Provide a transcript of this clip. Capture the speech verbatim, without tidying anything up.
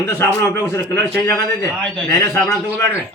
ಒಂದು ಸಾಬೂನ ಉಪಯೋಗಿಸ್ರಿ, colour change ಆಗತೈತಿ. ಆಯ್ತ್ ಆಯ್ತ್. ಬೇರೆ ಸಾಬೂನ ತಗೋಬೇಡ್ರಿ.